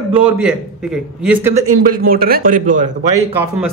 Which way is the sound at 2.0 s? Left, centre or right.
Right.